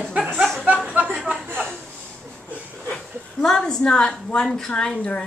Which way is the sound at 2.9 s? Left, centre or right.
Centre.